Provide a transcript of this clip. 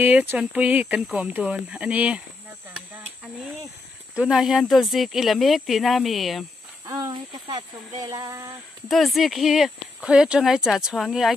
Chuanpui kan kawm dawn a ni. Tunah hian dawlzik i la mek tihna a mi? Dawlzik hi khawi atanga i chah chhuah nge?